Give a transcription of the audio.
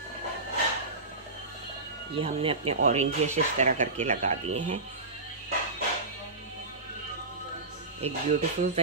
ये हमने अपने ऑरेंजेस इस तरह करके लगा दिए हैं। एक ब्यूटीफुल।